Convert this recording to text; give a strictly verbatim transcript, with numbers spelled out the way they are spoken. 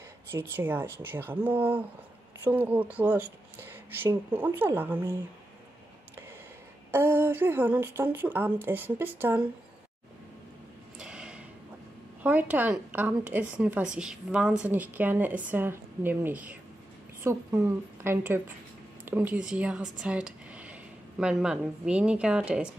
Seht ihr ja, ist ein Géramont, Zungenrotwurst, Schinken und Salami. Äh, wir hören uns dann zum Abendessen. Bis dann. Heute ein Abendessen, was ich wahnsinnig gerne esse, nämlich Suppen, Eintöpfe um diese Jahreszeit. Mein Mann weniger, der ist